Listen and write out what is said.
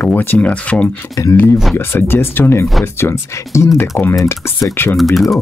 Watching us from, and leave your suggestion and questions in the comment section below.